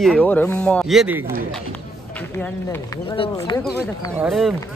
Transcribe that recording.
और ये देखिए। अंदर देखो। अरे।